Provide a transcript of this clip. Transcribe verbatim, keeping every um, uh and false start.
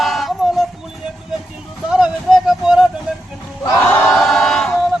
గ్రామంలో కూలీ రేట్లు పెంచిండ్రు, సారా వ్యతిరేక పోరాటం నడిపిండ్రు.